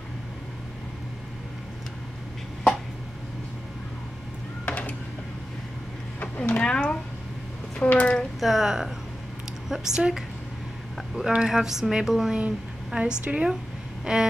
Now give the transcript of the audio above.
And now for the lipstick, I have some Maybelline Eye Studio, and